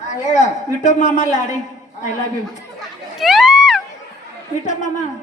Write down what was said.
ಹೇಳ. ಯೂಟ್ಯೂಬ್ ಮಾಮ ಲಾಡಿ, I love you YouTube ಮಾಮ.